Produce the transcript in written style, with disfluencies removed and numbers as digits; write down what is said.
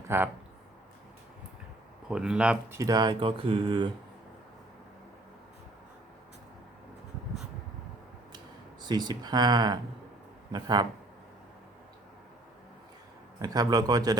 ครับ ผลลัพธ์ที่ได้ก็คือ 45 นะครับ เราก็จะ